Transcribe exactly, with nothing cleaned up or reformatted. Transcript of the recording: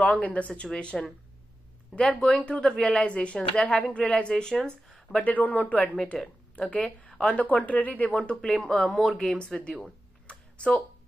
Wrong in the situation. They are going through the realizations, they are having realizations, but they don't want to admit it. Okay, on the contrary, they want to play uh, more games with you. So.